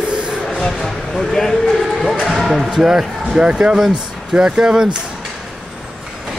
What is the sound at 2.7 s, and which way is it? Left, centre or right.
Speech, centre.